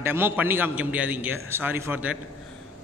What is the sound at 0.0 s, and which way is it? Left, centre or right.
A man's voice, centre.